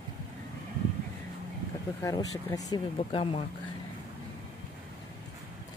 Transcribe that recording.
Какой хороший, красивый богомак.